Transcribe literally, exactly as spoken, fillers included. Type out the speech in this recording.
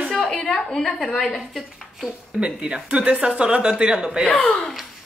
Eso era una cerdada y la has hecho tú. Mentira. Tú te estás todo el rato tirando peos.